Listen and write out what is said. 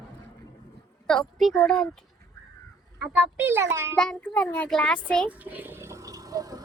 தொப்பி கூட இருக்கு. தொப்பி இல்லல. இதா இருக்கு பாருங்க கிளாஸு.